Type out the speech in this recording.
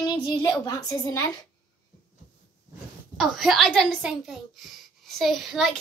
You do little bounces and then, oh, I done the same thing. So like.